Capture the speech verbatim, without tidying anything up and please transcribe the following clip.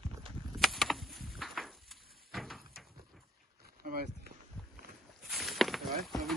Ahí va este. Ahí va este.